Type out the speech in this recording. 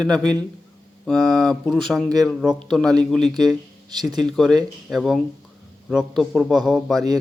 Sildenafil পুরুষাঙ্গের রক্তনালীগুলিকে শিথিল করে এবং রক্ত প্রবাহ বাড়িয়ে।